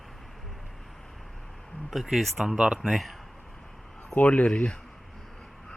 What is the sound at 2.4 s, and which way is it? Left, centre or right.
Speech, centre.